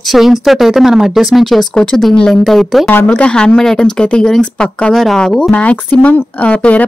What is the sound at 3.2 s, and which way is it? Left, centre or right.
Speech, left.